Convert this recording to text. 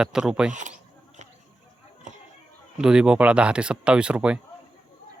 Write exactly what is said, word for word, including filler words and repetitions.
रुपये. दुधी भोपळा दहा ते सत्तावीस रुपये.